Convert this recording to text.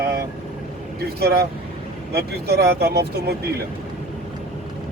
півтора там автомобіля.